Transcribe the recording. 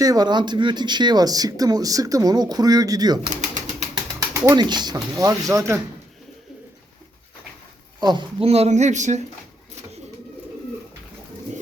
Şey var, antibiyotik şeyi var. Sıktım, sıktım onu, o kuruyor gidiyor. 12 tane. Abi zaten al bunların hepsi.